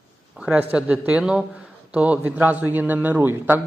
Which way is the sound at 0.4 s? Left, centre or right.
Centre.